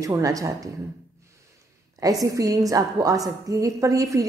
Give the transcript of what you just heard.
छोड़ना चाहती हूँ। ऐसी फीलिंग्स आपको आ सकती है, पर ये फीलिंग।